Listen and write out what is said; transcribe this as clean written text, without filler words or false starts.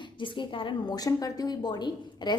जिसके कारण मोशन करती हुई बॉडी रेस्ट।